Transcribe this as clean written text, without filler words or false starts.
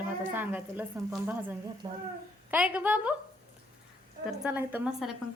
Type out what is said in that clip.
होता सांगायचं, लसूण पण भाजून घेतला होता. काय ग बाबू? तर चला, इथं मसाले पण.